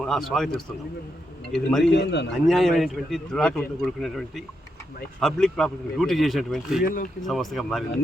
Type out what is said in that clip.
స్వాగతిస్తున్నాం. ఇది మరీ అన్యాయమైనటువంటి, దురాక్రమణతో కూడుకున్నటువంటి, public property duty చేసినటువంటి సంస్థగా మారింది.